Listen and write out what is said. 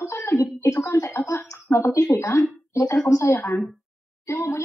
Kan lagi itu kan apa nonton TV kan, dia telepon saya kan. Dia ngomongnya.